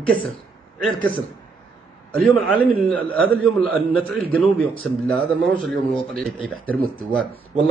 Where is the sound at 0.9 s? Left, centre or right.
Right.